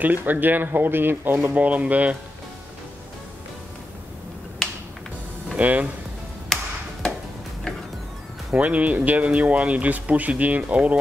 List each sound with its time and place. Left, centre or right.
0.0 s speech: right
5.6 s speech: right
6.5 s tick-tock: centre
8.5 s speech: right